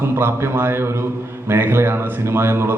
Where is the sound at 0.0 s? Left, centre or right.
Right.